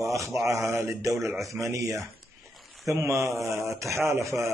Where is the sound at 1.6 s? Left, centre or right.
Right.